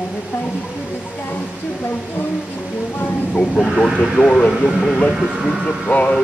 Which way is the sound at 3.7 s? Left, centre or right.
Centre.